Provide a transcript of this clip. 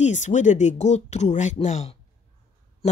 This wey dem dey go through right now.